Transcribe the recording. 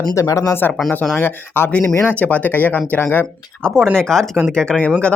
இந்த மேடம் தான் சார் பண்ண சொன்னாங்க அப்படின்னு மீனாட்சியை பார்த்து கையை காமிக்கிறாங்க. அப்போ உடனே கார்த்திக் வந்து கேட்குறாங்க, இவங்க தான்.